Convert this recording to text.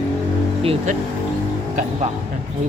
Yêu thích cảnh vật. Quý.